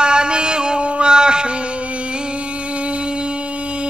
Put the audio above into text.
الرحيم.